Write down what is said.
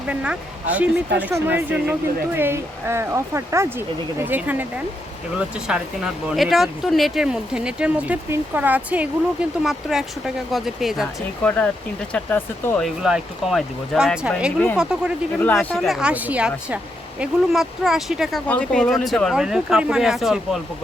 না, সীমিত সময়ের জন্য কিন্তু এই অফারটা। জি, যেখানে দেন। এগুলো হচ্ছে 3.5 হাত বড়। এটা তো নেটের মধ্যে প্রিন্ট করা আছে। এগুলো কিন্তু মাত্র 100 টাকা গজে পেয়ে যাচ্ছে। এই কটা তিনটা চারটা আছে তো, এগুলো একটু কমাই দিব। যারা আচ্ছা, এগুলো কত করে দিবেন তাহলে? 80। আচ্ছা, এগুলো মাত্র 80 টাকা গজে পেয়ে যাচ্ছেন, অল্প পরিমাণে আছে, অল্প অল্প।